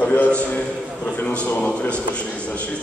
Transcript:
Авіації профінансовано 366.